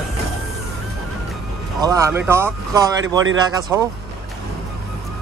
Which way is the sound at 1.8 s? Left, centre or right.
Centre.